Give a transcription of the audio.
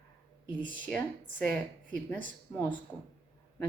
І ще це фітнес мозку.